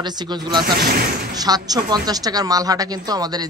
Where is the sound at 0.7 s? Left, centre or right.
Right.